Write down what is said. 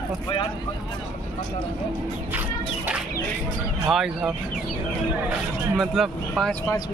भाई साहब मतलब 5-5।